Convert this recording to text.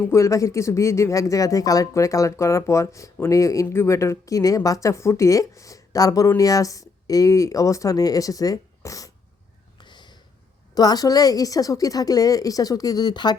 কোয়েল পাখির কিছু বীজ ডিম এক জায়গা থেকে কালেক্ট করার পর উনি ইনকিউবেটর কিনে বাচ্চা ফুটিয়ে তারপর উনি আজ এই অবস্থানে এসেছে। তো আসলে ইচ্ছা শক্তি থাকলে, ইচ্ছা শক্তি যদি থাকে।